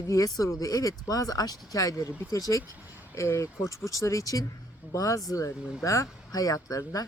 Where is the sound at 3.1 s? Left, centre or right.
Left.